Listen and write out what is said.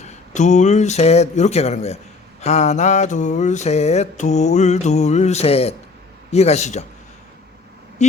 둘, 셋 이렇게 가는 거예요. 하나, 둘, 셋, 둘, 둘, 셋. 이해가시죠?